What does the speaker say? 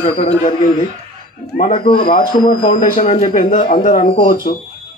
పెట్టడం జరిగింది. మనకు రాజ్ కుమార్ ఫౌండేషన్ అని చెప్పి అందరు అనుకోవచ్చు.